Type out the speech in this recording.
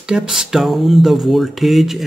Steps down the voltage.